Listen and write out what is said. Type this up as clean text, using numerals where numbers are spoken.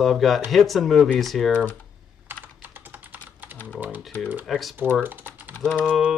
I've got hits and movies here. I'm going to export those.